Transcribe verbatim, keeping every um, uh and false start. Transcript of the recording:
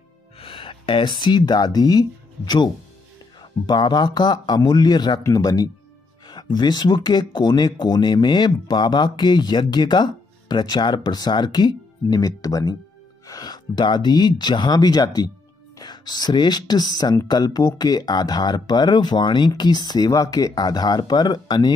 ऐसी दादी जो बाबा का अमूल्य रत्न बनी, विश्व के कोने कोने में बाबा के यज्ञ का प्रचार प्रसार की निमित्त बनी। दादी जहां भी जाती, श्रेष्ठ संकल्पों के आधार पर, वाणी की सेवा के आधार पर अनेक।